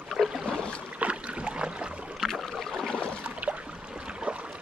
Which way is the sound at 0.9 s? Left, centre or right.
Right.